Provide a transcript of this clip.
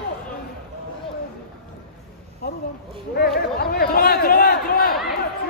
바로 가. 들어가요, 들어가요, 들어가요.